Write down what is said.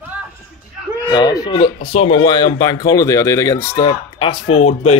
I saw my way on bank holiday I did against Asford B.